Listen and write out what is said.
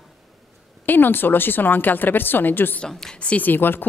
E non solo, ci sono anche altre persone, giusto? Sì, qualcuno.